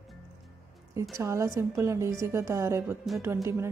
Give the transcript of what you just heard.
ఇది చాలా simple and ఈజీగా తయారైపోతుంది. 20 మినిట్స్.